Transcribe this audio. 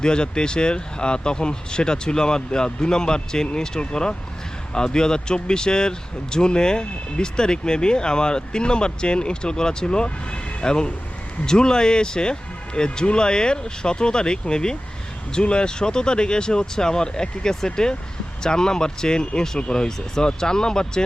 2023-এর, তখন সেটা ছিল আমার 2 নম্বর চেইন ইনস্টল করা। 2024-এর জুনে 20 তারিখ মেবি আমার 3 নম্বর চেইন ইনস্টল করা ছিল। এবং জুলাইয়ে এসে, জুলাইয়ের 17 তারিখ মেবি, জুলাইয়ের 17 তারিখ এসে হচ্ছে আমার একই ক্যাসেটে 4 number chain install করা হয়েছে। So 4 number chain.